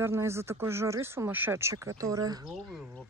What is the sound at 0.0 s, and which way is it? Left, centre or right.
Speech, centre.